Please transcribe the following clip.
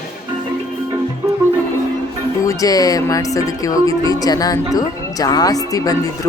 ಪೂಜೆ ಮಾಡಿಸೋದಕ್ಕೆ ಹೋಗಿದ್ವಿ. ಜನ ಅಂತೂ ಜಾಸ್ತಿ ಬಂದಿದ್ರು.